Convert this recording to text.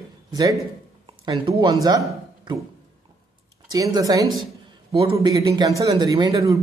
Z, and 2 ones are 2. Change the signs, both would be getting cancelled and the remainder would